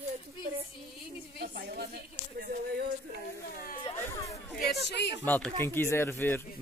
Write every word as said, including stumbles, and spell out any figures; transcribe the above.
Beijinhos, beijinhos. Malta, quem quiser ver.